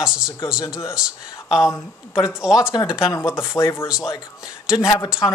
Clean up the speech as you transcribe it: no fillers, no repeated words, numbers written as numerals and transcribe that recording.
That goes into this. But a lot's going to depend on what the flavor is like. Didn't have a ton.